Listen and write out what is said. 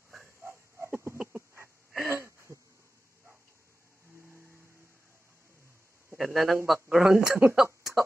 Ganda ng background ng laptop.